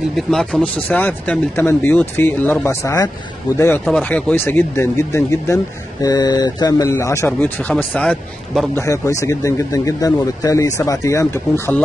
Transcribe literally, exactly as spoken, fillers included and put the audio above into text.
البيت معاك في نص ساعة، فتعمل ثمان بيوت في الأربع ساعات، وده يعتبر حاجة كويسة جدا جدا جدا. آه، تعمل عشر بيوت في خمس ساعات برضه حاجة كويسة جدا جدا جدا، وبالتالي سبعة أيام تكون خلصت.